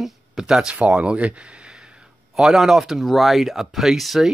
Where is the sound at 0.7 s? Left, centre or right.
Right.